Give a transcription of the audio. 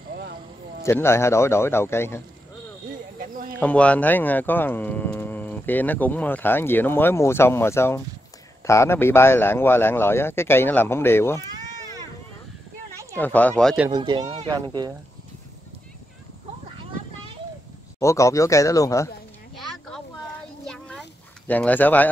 Chỉnh lại hả, đổi đầu cây hả? Hôm qua anh thấy có thằng kia nó cũng thả nhiều, nó mới mua xong mà sao thả nó bị bay lạng qua lạng lại á, cái cây nó làm không đều á. Phải trên Phương Trang á, cái anh kia. Ủa cột vô cây đó luôn hả? Dạ, cột dằn lại. Dằn lại sở phải.